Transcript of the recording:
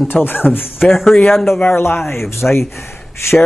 Until the very end of our lives. I share.